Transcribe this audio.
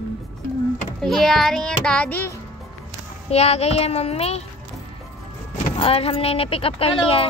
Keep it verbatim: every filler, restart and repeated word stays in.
ये आ रही हैं दादी, ये आ गई है मम्मी, और हमने इन्हें पिकअप कर लिया है।